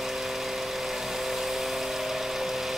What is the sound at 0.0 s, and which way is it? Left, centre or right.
Vehicle, centre.